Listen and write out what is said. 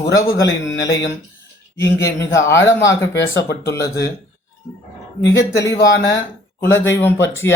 உறவுகளின் நிலையும் இங்கே மிக ஆழமாக பேசப்பட்டுள்ளது. மிக தெளிவான குலதெய்வம் பற்றிய.